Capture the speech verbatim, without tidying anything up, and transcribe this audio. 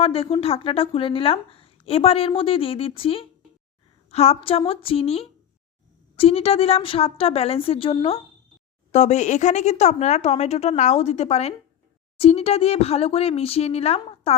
দেখুন, ঢাকনাটা খুলে নিলাম। এবার এর মধ্যে দিয়ে দিচ্ছি হাফ চামচ চিনি। চিনিটা দিলাম স্বাদটা ব্যালেন্সের জন্য, তবে এখানে কিন্তু আপনারা টমেটোটা নাও দিতে পারেন। চিনিটা দিয়ে ভালো করে মিশিয়ে নিলাম। তার।